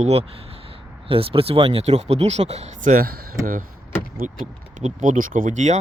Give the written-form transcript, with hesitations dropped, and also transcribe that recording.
Було спрацювання трьох подушок. Це подушка водія.